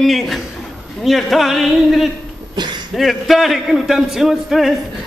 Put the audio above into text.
Iertare, Ingrid, iertare că nu te-am ținut strâns.